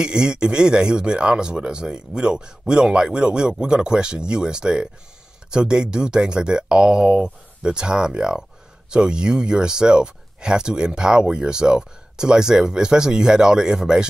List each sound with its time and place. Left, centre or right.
0.0 s speech: centre